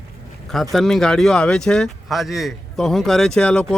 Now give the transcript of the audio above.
ખાતરની ગાડીઓ આવે છે? હાજી. તો શું કરે છે આ લોકો?